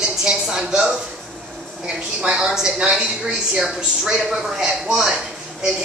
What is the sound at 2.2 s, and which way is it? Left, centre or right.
A woman's voice, right.